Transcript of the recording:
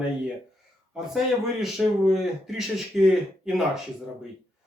Є. А це я вирішив трішечки інакше зробити.